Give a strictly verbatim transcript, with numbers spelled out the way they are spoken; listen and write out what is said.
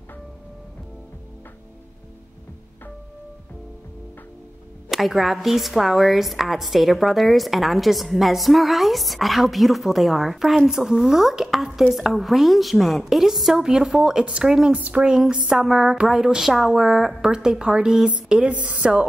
I grabbed these flowers at Stater Brothers and I'm just mesmerized at how beautiful they are. Friends, look at this arrangement. It is so beautiful. It's screaming spring, summer, bridal shower, birthday parties. It is so, oh